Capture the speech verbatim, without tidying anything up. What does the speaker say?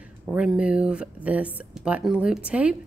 Remove this button loop tape.